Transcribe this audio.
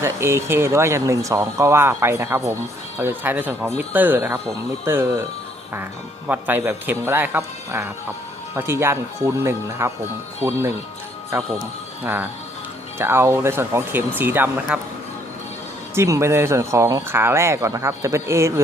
จะ AK หรือว่าจะ 12 ก็ว่าไปนะครับผมเราจะใช้ในส่วนของมิเตอร์นะครับผมมิเตอร์ วัดไฟแบบเข็มก็ได้ครับปรับมาที่ย่านคูณ1นะครับผมคูณ1ครับผม จะเอาในส่วนของเข็มสีดำนะครับ จิ้มไปในส่วนของขาแรกก่อนนะครับ จะเป็น A หรือ